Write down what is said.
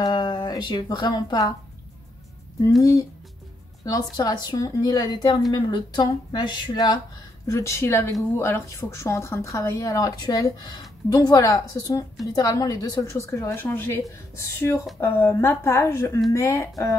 J'ai vraiment pas ni l'inspiration, ni la déterre, ni même le temps. Là je suis là, je chill avec vous alors qu'il faut que je sois en train de travailler à l'heure actuelle. Donc voilà, ce sont littéralement les deux seules choses que j'aurais changé sur ma page, mais